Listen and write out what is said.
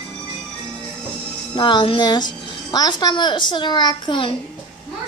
Not on this. Last time it was a raccoon.